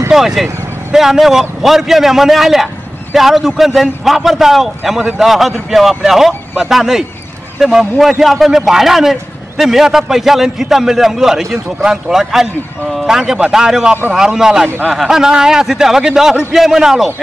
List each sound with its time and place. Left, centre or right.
0.1 s a man's voice: centre